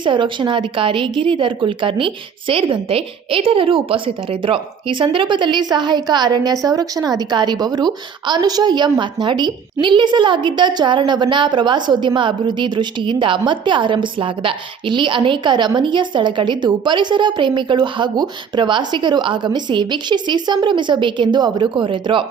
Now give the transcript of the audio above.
ಸಂರಕ್ಷಣಾಧಿಕಾರಿ ಗಿರಿಧರ್ ಕುಲಕರ್ಣಿ ಸೇರಿದಂತೆ ಇತರರು ಉಪಸ್ಥಿತರಿದ್ದರು. ಈ ಸಂದರ್ಭದಲ್ಲಿ ಸಹಾಯಕ ಅರಣ್ಯ ಸಂರಕ್ಷಣಾಧಿಕಾರಿ ಅವರು ಅನುಷಾ ಎಂ ಮಾತನಾಡಿ, ನಿಲ್ಲಿಸಲಾಗಿದ್ದ ಚಾರಣವನ್ನ ಪ್ರವಾಸೋದ್ಯಮ ಅಭಿವೃದ್ಧಿ ದೃಷ್ಟಿಯಿಂದ ಮತ್ತೆ ಆರಂಭಿಸಲಾಗಿದೆ. ಇಲ್ಲಿ ಅನೇಕ ರಮಣೀಯ ಸ್ಥಳಗಳಿದ್ದು, ಪರಿಸರ ಪ್ರೇಮಿಗಳು ಹಾಗೂ ಪ್ರವಾಸಿಗರು ಆಗಮಿಸಿ ವೀಕ್ಷಿಸಿ ಸಂಭ್ರಮಿಸಬೇಕೆಂದು ಅವರು ಕೋರಿದರು.